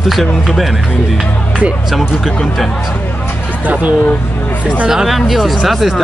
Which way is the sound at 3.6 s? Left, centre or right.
Right.